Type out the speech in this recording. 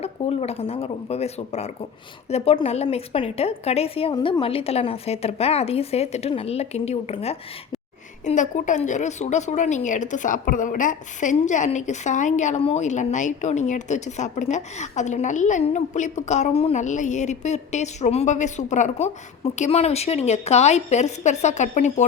கூழ் வடகம் தாங்க ரொம்பவே சூப்பராக இருக்கும். இதை போட்டு நல்லா மிக்ஸ் பண்ணிவிட்டு கடைசியாக வந்து மல்லித்தழை நான் சேர்த்துருப்பேன். அதையும் சேர்த்துட்டு நல்லா கிண்டி விட்ருங்க. இந்த கூட்டாஞ்சோறு சுட சுட நீங்கள் எடுத்து சாப்பிட்றத விட செஞ்ச அன்றைக்கி சாயங்காலமோ இல்லை நைட்டோ நீங்கள் எடுத்து வச்சு சாப்பிடுங்க. அதில் நல்ல இன்னும் புளிப்பு காரமும் நல்லா ஏறி போய் டேஸ்ட் ரொம்பவே சூப்பராக இருக்கும். முக்கியமான விஷயம், நீங்கள் காய் பெருசு பெருசாக கட் பண்ணி.